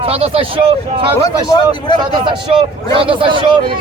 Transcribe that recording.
6400, 6400, 6400, 6400।